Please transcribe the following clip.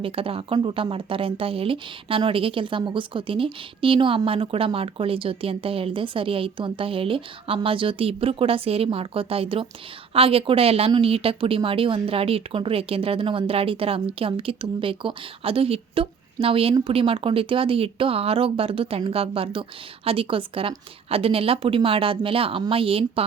ಬೇಕಾದರೆ ಹಾಕ್ಕೊಂಡು ಊಟ ಮಾಡ್ತಾರೆ ಅಂತ ಹೇಳಿ ನಾನು ಅಡುಗೆ ಕೆಲಸ ಮುಗಿಸ್ಕೋತೀನಿ, ನೀನು ಅಮ್ಮನೂ ಕೂಡ ಮಾಡ್ಕೊಳ್ಳಿ ಜ್ಯೋತಿ ಅಂತ ಹೇಳಿದೆ. ಸರಿ ಆಯಿತು ಅಂತ ಹೇಳಿ ಅಮ್ಮ ಜ್ಯೋತಿ ಇಬ್ಬರು ಕೂಡ ಸೇರಿ ಮಾಡ್ಕೋತಾಯಿದ್ರು. ಹಾಗೆ ಕೂಡ ಎಲ್ಲನೂ ನೀಟಾಗಿ ಪುಡಿ ಮಾಡಿ ಒಂದು ರಾಡಿ ಇಟ್ಕೊಂಡ್ರು. ಯಾಕೆಂದರೆ ಅದನ್ನು ಒಂದು ರಾಡಿ ಥರ ಅಮ್ಕಿ ಅಮ್ಕಿ ತುಂಬಬೇಕು. ಅದು ಹಿಟ್ಟು ನಾವು ಏನು ಪುಡಿ ಮಾಡ್ಕೊಂಡಿರ್ತೀವೋ ಅದು ಹಿಟ್ಟು ಆರೋಗಬಾರ್ದು, ತಣ್ಣಗಾಗಬಾರ್ದು. ಅದಕ್ಕೋಸ್ಕರ ಅದನ್ನೆಲ್ಲ ಪುಡಿ ಮಾಡಾದಮೇಲೆ ಅಮ್ಮ ಏನು.